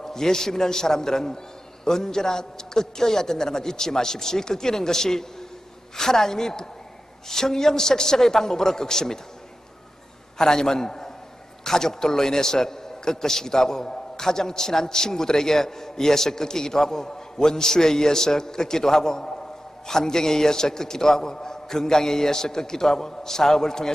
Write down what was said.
예수 믿는 사람들은 언제나 꺾여야 된다는 걸 잊지 마십시오. 이 꺾이는 것이 하나님이 형형색색의 방법으로 꺾습니다. 하나님은 가족들로 인해서 꺾으시기도 하고, 가장 친한 친구들에게 의해서 꺾이기도 하고, 원수에 의해서 꺾기도 하고, 환경에 의해서 꺾기도 하고, 건강에 의해서 꺾기도 하고, 사업을 통해.